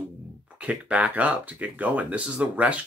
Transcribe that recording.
Kick back up, to get going. This is the rescue.